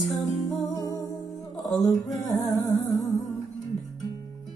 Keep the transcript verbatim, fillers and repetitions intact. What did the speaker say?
Tumble all around.